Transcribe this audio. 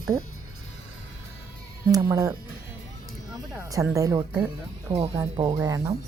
നമ്മൾ ചന്തയിലോട്ട് പോകാൻ പോവുകയാണ്.